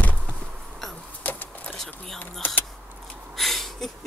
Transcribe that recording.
Oh, dat is ook niet handig.